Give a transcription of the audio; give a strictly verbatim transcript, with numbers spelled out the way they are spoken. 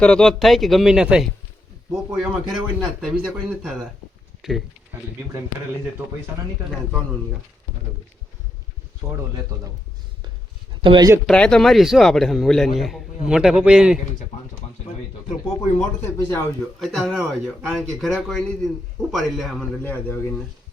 કરો તો જ થાય કે ગમે ના થાય? બપોરે એમાં ઘરે કોઈ ના થાય, બીજા કોઈ નથી થતા. ઠીક. એટલે બીબડાને ઘરે લઈ જાય તો પૈસા ના નીકળે? ના, તો નું નીકળે. બરોબર, છોડો લેતો જાવ. તમે હજી ટ્રાય તો મારી શું આપણે અમે ઓલાની મોટા પપૈયાની. કર્યું છે પાંચસો પાંચસો હોય તો. તો પોપોઈ મોટો થાય પછી આવજો, અત્યારે ના આવજો, કારણ કે ઘરે કોઈ નથી, ઉપાડી લે મને લેવા દેવા વગરના.